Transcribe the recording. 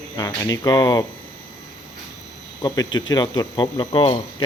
อันนี้ก็เป็นจุดที่เราตรวจพบแล้วก็แก้